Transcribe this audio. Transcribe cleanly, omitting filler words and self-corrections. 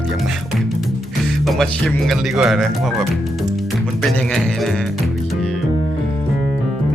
เตรียมมา เรามาชิมกันดีกว่านะว่าแบบ มันเป็นยังไงนะฮะโอเค